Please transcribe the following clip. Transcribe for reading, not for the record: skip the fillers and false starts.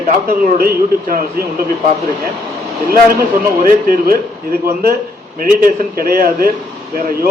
டாக்டர்களுடைய YouTube சேனல்ஸையும் உள்ள போய் பார்த்துருக்கேன். எல்லாருமே சொன்ன ஒரே தீர்வு, இதுக்கு வந்து மெடிடேஷன் கிடையாது, வேற.